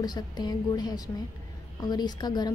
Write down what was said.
सकते हैं, गुड़ है इसमें। अगर इसका गर्म।